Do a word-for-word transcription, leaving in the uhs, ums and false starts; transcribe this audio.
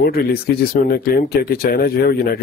Release की, जिसमें उन्होंने क्लेम किया कि चाइना जो है वो यूनाइटेड।